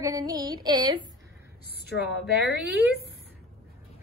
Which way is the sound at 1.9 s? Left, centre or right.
Left.